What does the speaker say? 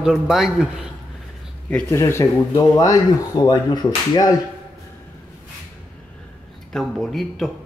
Dos baños. Este es el segundo baño o baño social. Tan bonito.